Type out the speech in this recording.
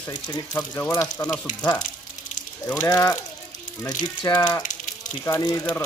शैक्षणिक हब जवळ असताना सुद्धा एवढ्या नजीकच्या ठिकाणी जर.